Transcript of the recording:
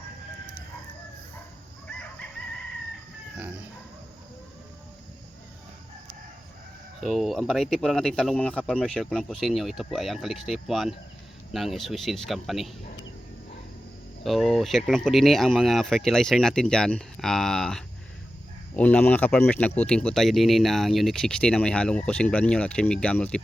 Yan. So, ang variety po ng ating talong, mga ka-farmer, share ko lang po sa inyo. Ito po ay ang Calixto F1 ng Swiss Seeds Company. So, share ko lang po din ang mga fertilizer natin dyan. Una, mga ka-farmers, nagputing po tayo din ng Unique 60 na may halong kusing granule at Mega Multi.